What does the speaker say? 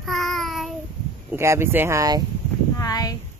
Hi. Gabby, say hi. Hi.